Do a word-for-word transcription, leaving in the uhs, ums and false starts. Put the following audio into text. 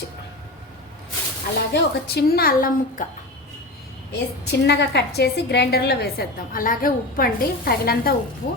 అలాగే ఒక చిన్న అల్లం ముక్క చిన్నగా కట్ చేసి గ్రైండర్లో వేసేద్దాం. అలాగే ఉప్పు అండి, తగినంత ఉప్పు.